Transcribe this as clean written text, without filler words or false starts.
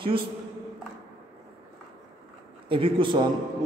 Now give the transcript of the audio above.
Huge evacuation.